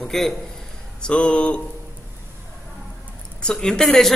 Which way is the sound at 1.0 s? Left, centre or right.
Centre.